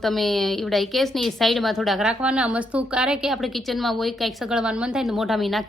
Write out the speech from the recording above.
તમે ઈવડા કેસ ને એ સાઈડમાં થોડાક રાખવાના. મસ્તું કારે કે આપણે કિચનમાં હોય, કંઈક સગળવાનું મન થાય ને તો મોઢામાં નાખી.